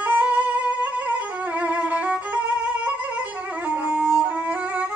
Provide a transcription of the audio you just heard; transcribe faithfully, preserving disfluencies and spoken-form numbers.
(no speech)